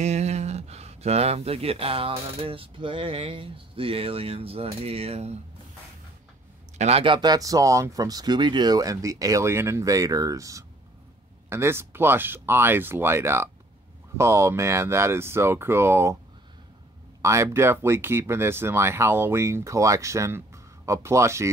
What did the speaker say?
Time to get out of this place. The aliens are here. And I got that song from Scooby-Doo and the Alien Invaders. And this plush eyes light up. Oh man, that is so cool. I am definitely keeping this in my Halloween collection of plushies.